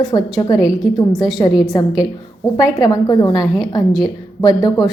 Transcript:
स्वच्छ करेल की तुमचं शरीर चमकेल. उपाय क्रमांक 2 आहे अंजीर. बद्धकोष्ठ.